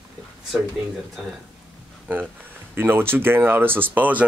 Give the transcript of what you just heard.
Certain things at a time. Yeah. You know, with you gaining all this exposure.